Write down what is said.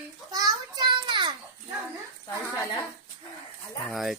पाऊस आला. पाऊस आला. हा.